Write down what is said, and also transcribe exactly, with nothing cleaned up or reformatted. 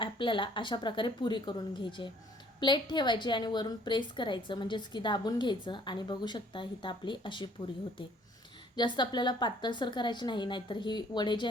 आपल्याला अशा प्रकारे पुरी करून घ्यायची. प्लेट ठेवायची आणि वरून प्रेस करायचं, म्हणजेच की दाबून घ्यायचं आणि बघू शकता इथं आपली अशी पुरी होते. जास्त आपल्याला पातळसर करायची नाही, नाहीतर ही वडे जे.